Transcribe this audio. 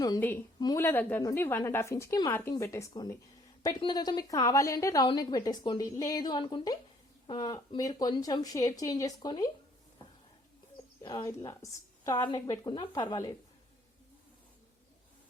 నుండి మూల దగ్గర నుండి 1.5 ఇంచ్కి మార్కింగ్ పెట్టేసుకోండి. పెట్టుకున్న తర్వాత మీకు కావాలి అంటే రౌండ్ నెక్ పెట్టేసుకోండి, లేదు అనుకుంటే మీరు కొంచెం షేప్ చేంజ్ చేసుకొని ఇట్లా స్టార్ నెక్ పెట్టుకున్నా పర్వాలేదు.